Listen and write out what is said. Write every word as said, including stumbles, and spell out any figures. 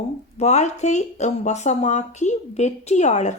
வாழ்க்கை எம் வசமாக்கி வெற்றியாளர்.